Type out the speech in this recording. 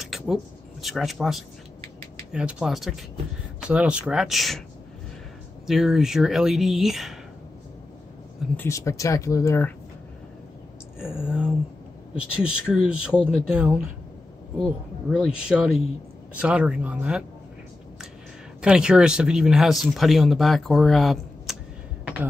Whoop, scratch plastic. Yeah, it's plastic. So that'll scratch. There's your LED. Nothing too spectacular there. There's two screws holding it down. Oh, really shoddy soldering on that. Kind of curious if it even has some putty on the back or